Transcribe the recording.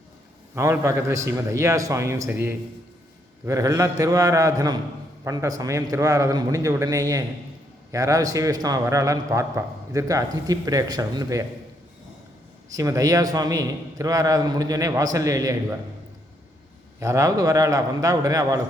நாவல் பக்கத்தில் ஸ்ரீமத் ஐயா சுவாமியும் சரி, இவர்கள்லாம் திருவாராதனம் பண்ணுற சமயம் திருவாராதனம் முடிஞ்ச உடனேயே யாராவது ஸ்ரீ வைஷ்ணவா வராளான்னு பார்ப்பா. இதற்கு அதிதி பிரேக்ஷணம்னு பெயர். ஸ்ரீமத் ஐயா சுவாமி திருவாராதனம் முடிஞ்சோடனே வாசல்ல எளியாயிடுவார். யாராவது வராளா, வந்தால் உடனே அவளை